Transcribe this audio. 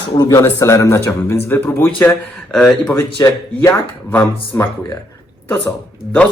Ulubiony z selerem naciowym, więc wypróbujcie i powiedzcie, jak Wam smakuje. To co? Do